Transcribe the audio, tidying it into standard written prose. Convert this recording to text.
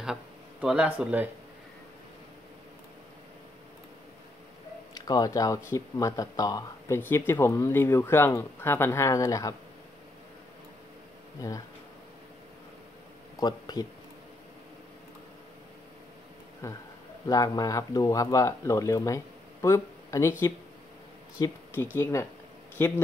ครับ ตัวล่าสุดเลย ก็จะเอาคลิปมาตัดต่อ เป็นคลิปที่ผมรีวิวเครื่อง 5,500 นั่นแหละครับ เดี๋ยวนะ กดผิด ลากมาครับ ดูครับว่าโหลดเร็วไหมปึ๊บ อันนี้คลิปกี่กิกเนี่ย คลิป